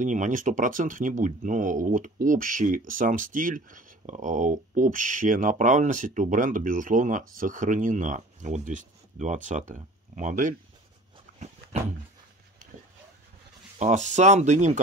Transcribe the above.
Деним, они 100% не будет, но вот общий сам стиль, общая направленность этого бренда, безусловно, сохранена. Вот 220 модель. А сам деним,